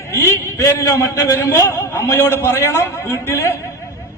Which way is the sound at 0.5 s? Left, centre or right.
Left.